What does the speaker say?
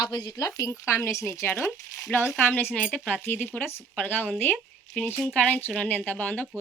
Opposite లో pink combination ఇచ్చారు. Blouse combination అయితే ప్రతిదీ కూడా సూపర్ గా ఉంది. ఫినిషింగ్ కాడ చూడండి ఎంత బాగుందో.